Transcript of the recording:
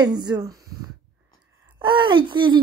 Enzo. Ai, que